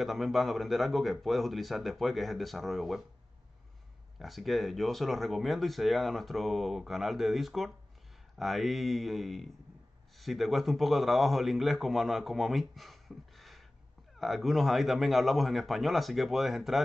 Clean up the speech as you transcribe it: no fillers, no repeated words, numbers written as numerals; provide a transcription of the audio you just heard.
También van a aprender algo que puedes utilizar después, que es el desarrollo web. Así que yo se los recomiendo y se llegan a nuestro canal de Discord. Ahí, si te cuesta un poco de trabajo el inglés como a mí, algunos ahí también hablamos en español, así que puedes entrar.